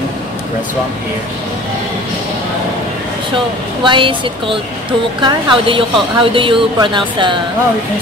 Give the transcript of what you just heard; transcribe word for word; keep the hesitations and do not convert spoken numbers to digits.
Restaurant here. So why is it called Tuka? How do you call, how do you pronounce the? Oh, you can.